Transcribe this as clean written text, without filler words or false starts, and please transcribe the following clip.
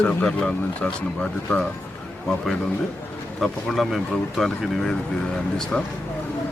సౌకర్యాలు అందించాల్సిన బాధ్యత మా పైన ఉంది. తప్పకుండా మేము ప్రభుత్వానికి నివేదిక అందిస్తాం.